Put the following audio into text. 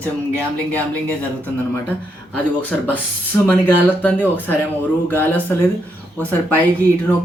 కొంచెం గ్యాంబ్లింగే జరుగుతుంది అనమాట. అది ఒకసారి బస్సు మని గాలి వస్తుంది, ఒకసారి ఏమో ఉరువు గాలి వస్తలేదు, ఒకసారి పైకి ఇటు.